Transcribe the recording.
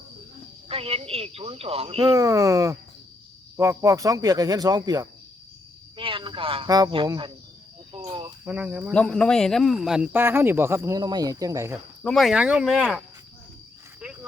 ก็เห็นอีก02 เออปอกสองเปียกก็เห็นสองเปียก แม่นค่ะ ครับผม อันปู มานั่งครับมา น้องไม้น้ำอันป้าเฮานี่บ่ครับคือน้องไม้จังไดครับ น้องไม้หยังเนาะแม่ เด็ก